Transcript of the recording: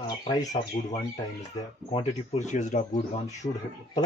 Price of good 1 times the quantity purchased of good 1 should have plus.